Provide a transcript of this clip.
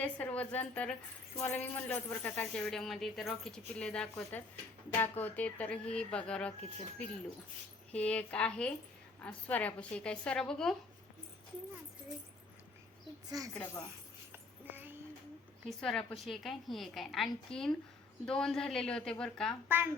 सर्वजण. तर तुम्हाला मी म्हणलं होतं बरं का कालच्या व्हिडिओमध्ये, तर रॉकीची पिल्ले दाखवते. तर ही बघा रॉकीचं पिल्लू, हे एक आहे स्वरापाशी. काय स्वरा बघू इकडे बघा, ही स्वरापाशी एक आहे, ही एक आहे. आणखीन दोन झालेले होते बरं का.